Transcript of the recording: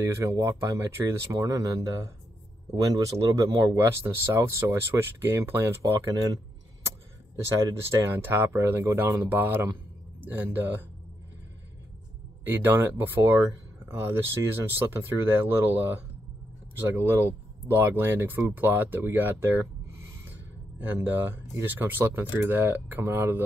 He was going to walk by my tree this morning, and the wind was a little bit more west than south, so I switched game plans walking in. Decided to stay on top rather than go down on the bottom. And he'd done it before this season, slipping through that little, there's like a little log landing food plot that we got there. And he just comes slipping through that, coming out of